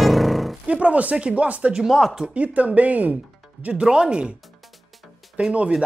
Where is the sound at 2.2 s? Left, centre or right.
Right.